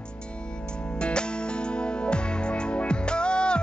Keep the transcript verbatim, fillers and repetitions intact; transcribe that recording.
(no speech)